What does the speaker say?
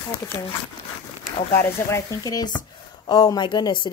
Packaging. Oh god, is it what I think it is? Oh my goodness, it